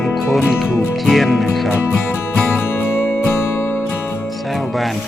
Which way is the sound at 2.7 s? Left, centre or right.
Left.